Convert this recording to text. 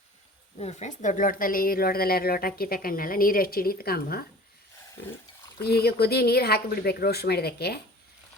ನೋಡಿ ಫ್ರೆಂಡ್ಸ್, ದೊಡ್ಡ ಲೋಟದಲ್ಲಿ, ಈ ಲೋಟದಲ್ಲಿ 2 ಲೋಟ ಅಕ್ಕಿ ತಗೊಂಡಲ್ಲ, ನೀರು ಎಷ್ಟು ಹಿಡೀತು ಕಂಬ. ಹೀಗೆ ಕುದಿ ನೀರು ಹಾಕಿಬಿಡ್ಬೇಕು ರೋಸ್ಟ್ ಮಾಡಿದ್ದಕ್ಕೆ.